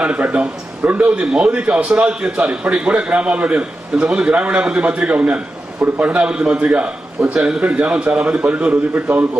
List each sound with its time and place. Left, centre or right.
0.0 s a man's voice: centre
1.2 s a man's voice: centre
1.5 s a man's voice: right